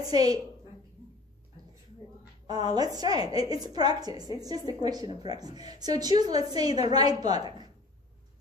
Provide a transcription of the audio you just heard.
Say, let's try it. It's a practice. It's just a question of practice. So choose, let's say, the right buttock.